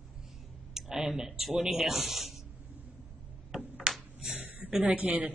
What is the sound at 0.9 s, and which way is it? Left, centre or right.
Speech, centre.